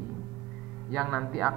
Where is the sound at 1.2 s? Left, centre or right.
Centre.